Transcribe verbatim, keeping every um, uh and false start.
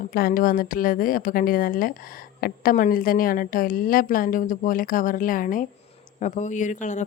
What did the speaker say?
Plant വന്നിട്ടുള്ളത്. അപ്പോൾ കണ്ടില്ലേ, നല്ല കട്ട മണ്ണിൽ തന്നെയാണ് കേട്ടോ എല്ലാ പ്ലാന്റും ഇതുപോലെ കവറിലാണ്. അപ്പോൾ ഈ ഒരു കളറൊക്കെ.